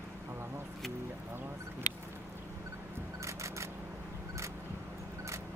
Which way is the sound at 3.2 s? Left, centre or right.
Right.